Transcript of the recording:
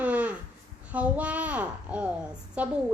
เขาว่า สบู่